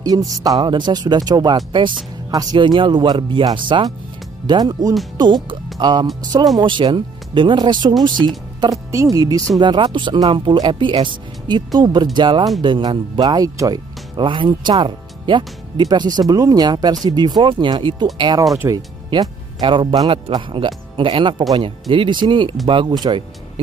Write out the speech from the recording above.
Install dan saya sudah coba tes, hasilnya luar biasa. Dan untuk slow motion dengan resolusi tertinggi di 960 fps itu berjalan dengan baik coy, lancar ya. Di versi sebelumnya, versi defaultnya itu error coy ya, error banget lah, nggak enak pokoknya. Jadi di sini bagus coy.